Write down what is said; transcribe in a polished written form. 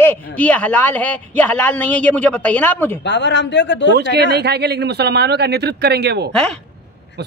कि ये हलाल है या हलाल नहीं है, ये मुझे बताइए ना आप मुझे। बाबा रामदेव के दोस्त के नहीं खाएंगे, लेकिन मुसलमानों का नेतृत्व करेंगे वो। हैं?